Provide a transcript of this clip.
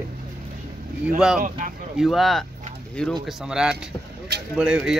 युवा युवा हीरो के सम्राट बड़े भैया।